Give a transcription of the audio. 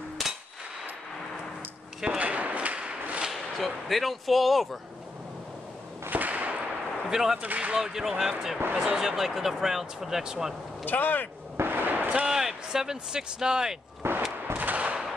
Okay. So they don't fall over. If you don't have to reload, you don't have to. As long as you have like enough rounds for the next one. Time! Time! 769.